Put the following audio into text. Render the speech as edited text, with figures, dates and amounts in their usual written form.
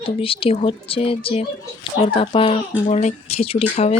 বৃষ্টি হচ্ছে যে ওর পাপা বলে খিচুড়ি খাবে।